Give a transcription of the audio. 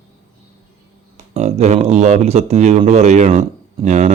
അദ്ദേഹം അള്ളാഹുവിൽ സത്യം ചെയ്തുകൊണ്ട് പറയുകയാണ്, ഞാൻ